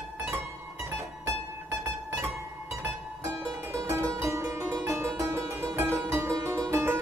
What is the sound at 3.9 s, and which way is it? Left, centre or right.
Music, right.